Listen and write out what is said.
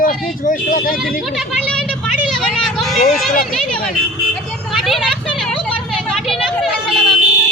24 કલાક અહીંથી નીકળું. ફોટા પાડી લેવાના તો પાડી લેવાના, ગમે તે દઈ દેવાના. કાઢી નાખશે ને શું કરશે? કાઢી નાખશે ને છેલ્લા.